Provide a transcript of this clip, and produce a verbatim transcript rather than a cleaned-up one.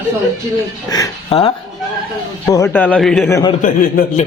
ಹಾ, ಫೋಟೋ ಎಲ್ಲ ವೀಡಿಯೋನೇ ಮಾಡ್ತಾ ಇದ್ದೀನಿ ಅಲ್ಲಿ.